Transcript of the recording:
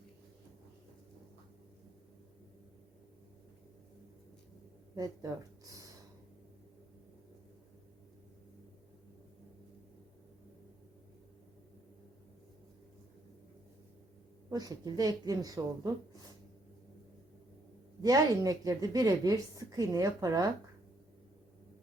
Ve 4. Bu şekilde eklemiş olduk. Diğer ilmekleri de birebir sık iğne yaparak.